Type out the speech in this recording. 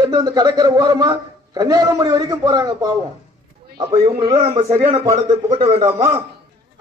வந்து கடற்கரை ஓரமா கன்னியாகுமரி வரைக்கும் போறாங்க பாவம். அப்ப இவங்களுக்கு நம்ம சரியான பாடத்தை புகட்ட வேண்டாமா?